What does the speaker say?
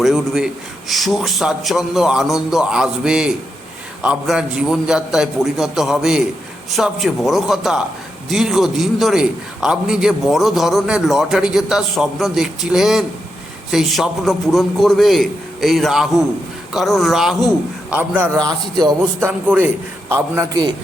উঠবে, সুখ স্বাচ্ছন্দ্য আনন্দ আসবে, আপনার জীবনযাত্রায় পরিণত হবে। সবচেয়ে বড় কথা, দীর্ঘদিন ধরে আপনি যে বড় ধরনের লটারি জেতার স্বপ্ন দেখছিলেন, সেই স্বপ্ন পূরণ করবে এই রাহু। কারণ রাহু আপনার রাশিতে অবস্থান করে আপনাকে।